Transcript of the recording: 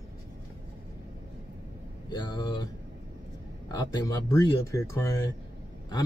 Yeah, I think my Bree up here crying. I